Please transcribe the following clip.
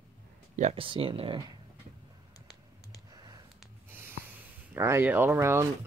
Yeah, I can see in there. Alright, yeah, all around.